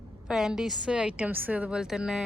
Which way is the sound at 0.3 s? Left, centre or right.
Centre.